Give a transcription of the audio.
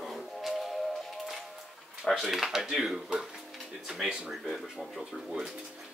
Actually, I do, but it's a masonry bit, which won't drill through wood.